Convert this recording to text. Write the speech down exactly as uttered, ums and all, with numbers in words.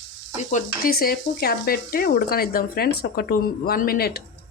ఇది కొద్దిసేపు క్యాప్ పెట్టి ఉడకనిద్దాం ఫ్రెండ్స్, ఒక two one minute.